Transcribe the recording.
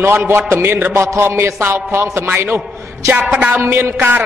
នាន់វត្តមានរបស់ធម្មាសោកផងសម័យនោះ ចាប់ផ្ដើមមានការ